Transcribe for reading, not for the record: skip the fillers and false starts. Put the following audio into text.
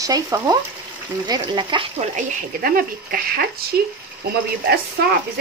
شايفه اهو، من غير لا كحت ولا اي حاجة، ده ما بيتكحتش وما بيبقاش صعب.